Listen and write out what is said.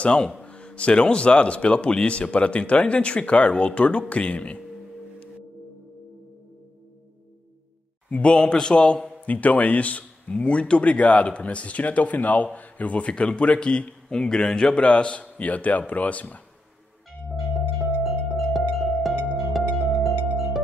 Serão usadas pela polícia para tentar identificar o autor do crime. Bom, pessoal, então é isso. Muito obrigado por me assistir até o final. Eu vou ficando por aqui. Um grande abraço e até a próxima.